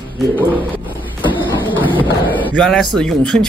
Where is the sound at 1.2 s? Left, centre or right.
Centre.